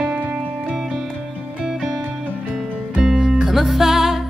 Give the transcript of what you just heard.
Come a fire.